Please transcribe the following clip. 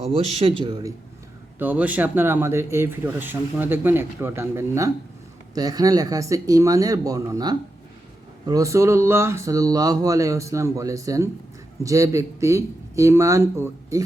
অবশ্যই জরুরি। তো অবশ্যই আপনারা আমাদের এই ভিডিওটা সম্পূর্ণ দেখবেন, একটুও টানবেন না। তো এখানে লেখা আছে ইমানের বর্ণনা। রসুলুল্লাহ সাল্লাল্লাহু আলাইহি ওয়াসাল্লাম বলেছেন, যে ব্যক্তি ইমান ও